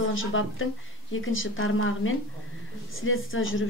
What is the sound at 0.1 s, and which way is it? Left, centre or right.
A woman's voice, left.